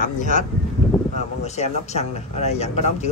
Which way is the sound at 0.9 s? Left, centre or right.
Centre.